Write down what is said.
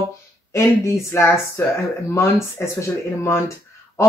In these last months, especially in a month.